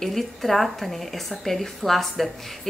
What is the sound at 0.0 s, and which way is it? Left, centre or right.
A woman's voice, centre.